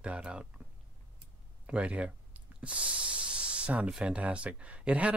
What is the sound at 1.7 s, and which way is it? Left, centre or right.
Hiss, right.